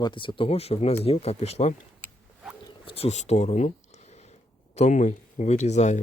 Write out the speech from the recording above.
Того, що в нас гілка пішла в цю сторону, то ми вирізаємо.